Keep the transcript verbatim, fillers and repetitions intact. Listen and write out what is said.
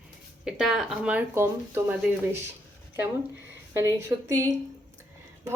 এটা আমার কম, তোমাদের বেশি, কেমন? মানে সত্যি।